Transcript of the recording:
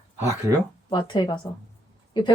아, 그래요? 마트에 가서. 이거.